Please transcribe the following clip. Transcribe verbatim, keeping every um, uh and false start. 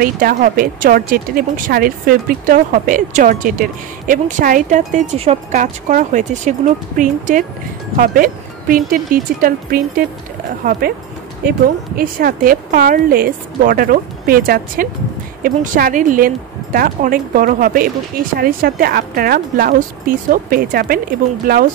শাড়িটা হবে জর্জেটের এবং শাড়ির ফেব্রিকটাও হবে জর্জেটের এবং শাড়িটাতে যেসব কাজ করা হয়েছে সেগুলো প্রিন্টেড হবে, printed digital printed হবে এবং এর সাথে পার্লেস বর্ডারও পেয়ে যাচ্ছেন এবং শাড়ির লেন্থটা অনেক বড় হবে এবং এই শাড়ির সাথে আপনারা ব্লাউজ পিসও পেয়ে যাবেন এবং ব্লাউজ।